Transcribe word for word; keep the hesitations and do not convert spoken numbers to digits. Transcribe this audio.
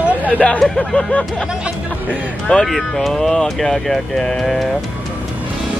Udah. Oh gitu. Oke oke oke.